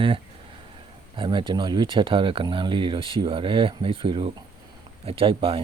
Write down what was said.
ဒါပေမဲ့ကျွန်တော်ရွေးချယ်ထားတဲ့ဂဏန်းလေးတွေတော့ရှိပါတယ်မိတ်ဆွေတို့အကြိုက်ပါ။